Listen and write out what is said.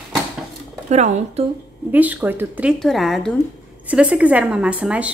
Pronto, biscoito triturado. Se você quiser uma massa mais